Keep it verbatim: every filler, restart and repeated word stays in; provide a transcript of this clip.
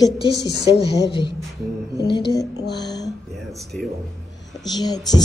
This is so heavy. Mm-hmm. You know that? Wow. Yeah, it's steel. Yeah, it's.